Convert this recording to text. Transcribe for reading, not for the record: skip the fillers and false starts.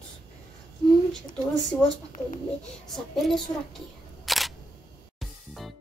Já tô ansioso pra comer essa pele aqui.